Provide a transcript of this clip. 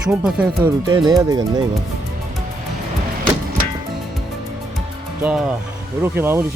초음파 센서를 떼내야 되겠네 이거. 자, 이렇게 마무리.